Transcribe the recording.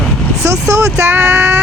สู้ๆจ้า